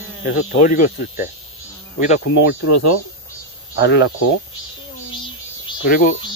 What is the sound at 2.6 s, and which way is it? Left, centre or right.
Speech, left.